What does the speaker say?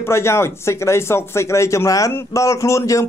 ប្រយោជន៍សេចក្តីសុខសេចក្តីចម្រើនដល់ខ្លួនយើង។